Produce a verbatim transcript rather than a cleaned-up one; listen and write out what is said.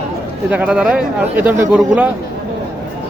এই জায়গাটা দাঁড়ায়। আর এই ধরনের গরুগুলা।